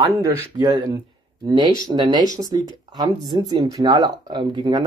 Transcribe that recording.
Spiel in der Nations League sind sie im Finale gegeneinander.